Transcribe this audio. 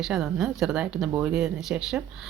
അതൊന്ന് ചെറുതായിട്ടൊന്ന് ബോയിൽ ചെയ്തതിന് ശേഷം.